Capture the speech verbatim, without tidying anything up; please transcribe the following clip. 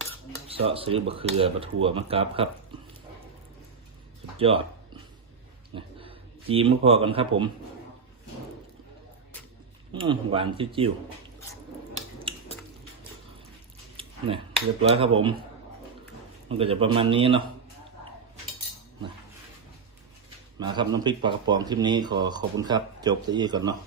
เสาะซื้อบะเขือบะถั่วมากราบครับ สุดยอด นะ จีมพอกันครับผม อืมหวานจิ้วๆเนี่ยเรียบร้อยครับผม มันก็จะประมาณนี้เนาะ นะ มาครับน้ำพริกปลากระป๋องคลิปนี้ขอขอบคุณครับ จบซะอีกก่อนเนาะ